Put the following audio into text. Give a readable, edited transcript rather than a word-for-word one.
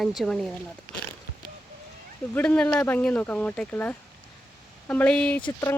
5 മണി എന്നുള്ളത്. ഇവിടെ നിന്നുള്ള ഭംഗി നോക്കാം അങ്ങോട്ടേക്കുള്ള. നമ്മൾ ഈ ചിത്രം.